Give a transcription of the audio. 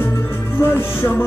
Vai chamar.